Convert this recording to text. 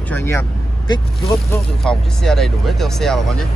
Cho anh em kích lốp lốp dự phòng, chiếc xe đầy đủ hết theo xe bà con nhé.